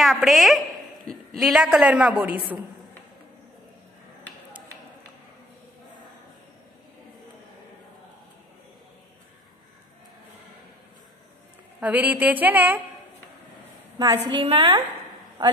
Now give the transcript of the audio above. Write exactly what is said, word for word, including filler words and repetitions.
આપણે લીલા કલરમાં બોળીશું. આવી રીતે છે ને માછલીમાં.